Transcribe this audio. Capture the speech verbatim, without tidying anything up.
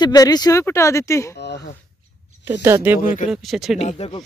تے بیری سی، اوہ وی پٹا دتی۔ تے دادے ابو نے کیہڑا کچھ چھڈی۔